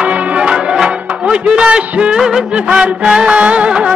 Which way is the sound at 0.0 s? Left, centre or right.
Right.